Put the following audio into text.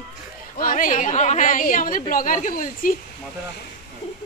আমরা হ্যাঁ, এই আমাদের ব্লগারকে বলছি।